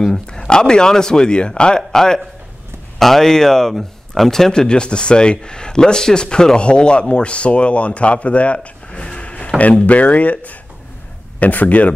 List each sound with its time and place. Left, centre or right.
0.5 s speech: centre